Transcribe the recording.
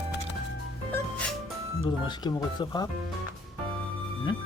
너도 맛있게 먹었어, 밥? 응?